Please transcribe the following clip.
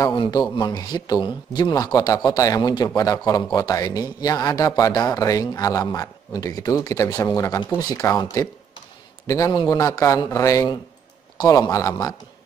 Untuk menghitung jumlah kota-kota yang muncul pada kolom kota ini yang ada pada range alamat. Untuk itu kita bisa menggunakan fungsi COUNTIF dengan menggunakan range kolom alamat.